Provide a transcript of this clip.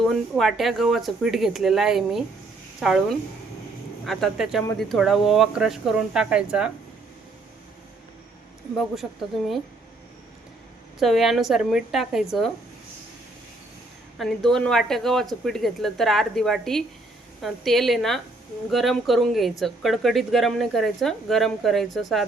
2 वाट्या गव्हाचं पीठ घेतलेलं आहे मी चाळून. आता त्याच्यामध्ये थोडा ओवा क्रश करून टाकायचा. बघू शकता तुम्ही, चवीनुसार मीठ टाकायचं. आणि 2 वाट्या गव्हाचं पीठ घेतलं तर अर्धी वाटी तेल आहे ना गरम करून घ्यायचं. कडकडीत गरम नाही करायचं, गरम करायचं.